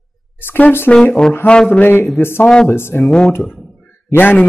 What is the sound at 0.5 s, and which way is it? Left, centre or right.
A man's voice, left.